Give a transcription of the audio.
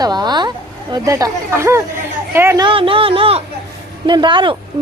వద్దట. ఏ no no no, నేను రాను.